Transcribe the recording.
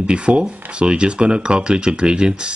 Before, so you're just going to calculate your gradient.